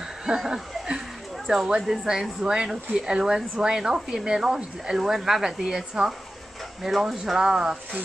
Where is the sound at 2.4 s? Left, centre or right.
Centre.